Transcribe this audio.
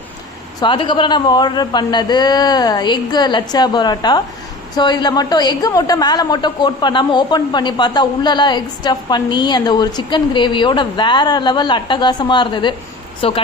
So அதுக்கப்புறம் நம்ம order பண்ணது எக்கு லச்சா பரோட்டா. ஸோ இதில் மட்டும் எக்கு மட்டும் மேலே மட்டும் கோட் பண்ணாமல் ஓப்பன் பண்ணி பார்த்தா உள்ளெல்லாம் எக் ஸ்டஃப் பண்ணி அந்த ஒரு சிக்கன் கிரேவியோட வேற லெவல் அட்டகாசமாக இருந்தது. ஸோ.